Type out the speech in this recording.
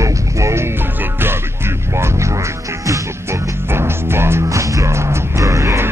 Clothes, I gotta get my drink and hit the motherfucking spot. We got the.